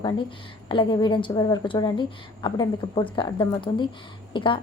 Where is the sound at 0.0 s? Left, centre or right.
Centre.